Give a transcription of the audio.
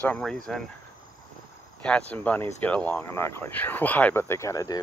Some reason, cats and bunnies get along. I'm not quite sure why, but they kind of do.